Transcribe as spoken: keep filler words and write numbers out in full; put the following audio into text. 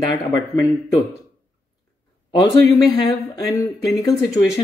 That abutment tooth. Also, you may have a clinical situation.